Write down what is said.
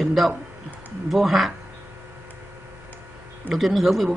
Chuyển động vô hạn. Đầu tiên hướng về.